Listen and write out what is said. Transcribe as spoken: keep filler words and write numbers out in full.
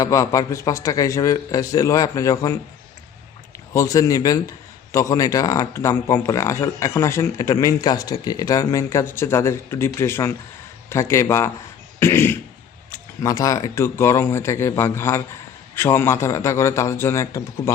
Per piece পাঁচ টাকা হিসেবে সেল হয়। আপনি যখন হোলসেল নেবেন তখন এটা আর একটু দাম কম পড়ে। আসল এখন আসেন এটার মেইন কাজটা কি। এটার মেইন কাজ হচ্ছে যাদের একটু ডিপ্রেশন থাকে বা মাথা একটু গরম হয়ে থাকে বা ঘাড় সহ মাথা ব্যথা করে, তাদের জন্য একটা খুব।